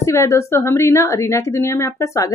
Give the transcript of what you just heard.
शिवाय दोस्तों, हम रीना और रीना की दुनिया में आपका स्वागत।